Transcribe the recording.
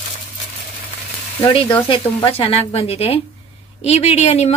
ನೋಡಿ, ದೋಸೆ ತುಂಬ ಚೆನ್ನಾಗಿ ಬಂದಿದೆ. ಈ ವಿಡಿಯೋ ನಿಮ್ಮ